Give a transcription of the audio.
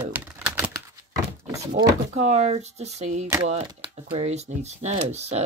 Get some oracle cards to see what Aquarius needs to know. So,